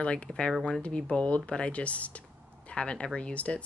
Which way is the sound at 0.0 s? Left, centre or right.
Left.